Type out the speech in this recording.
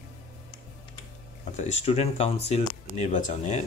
অর্থাৎ student council নির্বাচনে।